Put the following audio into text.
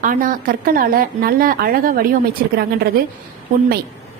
ஆனால் கற்களால் நல்ல அழகாக வடிவமைச்சிருக்கிறாங்கன்றது உண்மை.